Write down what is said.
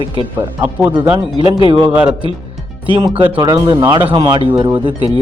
கேட்பர். அப்போதுதான் இலங்கை விவகாரத்தில் திமுக தொடர்ந்து நாடகமாடி வருவது தெரிய.